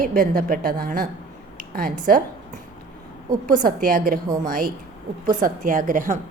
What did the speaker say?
ബന്ധപ്പെട്ടതാണ്? ആൻസർ ഉപ്പ് സത്യാഗ്രഹവുമായി. ഉപ്പ് സത്യാഗ്രഹം.